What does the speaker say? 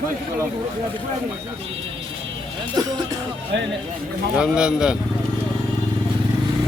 দেন দেন দেন।